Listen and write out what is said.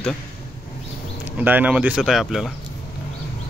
इथं डायनामा दिसत आहे आपल्याला.